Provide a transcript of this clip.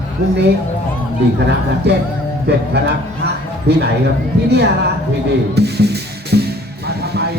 พรุ่งนี้ กี่คณะนะ เจ็ด เจ็ดคณะ ฮะ ที่ไหนครับ ที่เนี่ยฮะ ที่นี่มาทำไม